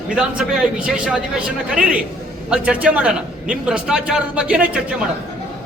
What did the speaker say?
ವಿಧಾನಸಭೆ ವಿಶೇಷ ಅಧಿವೇಶನ ಕರೀರಿ, ಅಲ್ಲಿ ಚರ್ಚೆ ಮಾಡೋಣ. ನಿಮ್ಮ ಭ್ರಷ್ಟಾಚಾರದ ಬಗ್ಗೆನೇ ಚರ್ಚೆ ಮಾಡೋಣ.